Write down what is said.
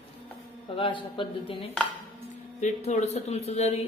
बघा, अशा पद्धतीने पीठ थोडंसं तुमचं जरी.